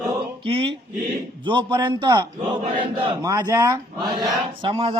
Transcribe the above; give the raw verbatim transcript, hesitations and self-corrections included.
की जोपर्यंत माझ्या समाजा.